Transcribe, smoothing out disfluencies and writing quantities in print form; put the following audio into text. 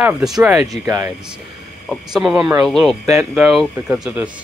Have the strategy guides. Some of them are a little bent though because of the